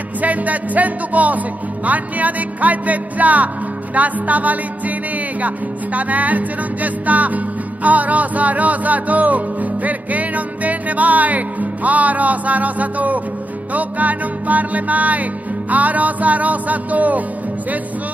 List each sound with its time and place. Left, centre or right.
0.2 s music: right
5.9 s music: right